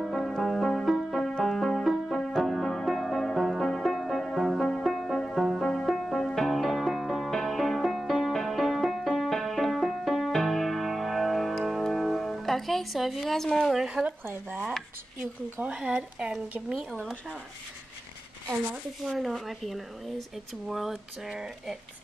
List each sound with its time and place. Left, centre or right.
0.0 s music: centre
14.0 s speech: centre
15.6 s speech: right
16.7 s speech: centre
19.1 s speech: centre